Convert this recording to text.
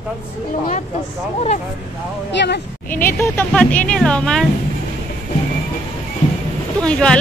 300 murah. Iya, Mas. Ini tuh tempat ini loh, Mas. Tukang jualan.